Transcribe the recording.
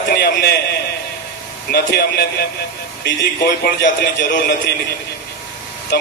અમને નથી, અમને બીજી કોઈ પણ જાતની જરૂર નથી.